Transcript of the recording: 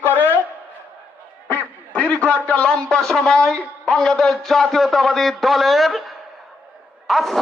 করে দীর্ঘ একটা লম্বা সময় বাংলাদেশ জাতীয়তাবাদী দলের।